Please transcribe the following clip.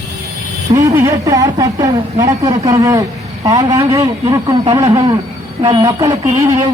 நீதி கேட்டு ஆர்ப்பாட்டம் நடக்க இருக்கிறது. ஆங்காங்கே இருக்கும் தமிழர்கள் நம் மக்களுக்கு நீதி.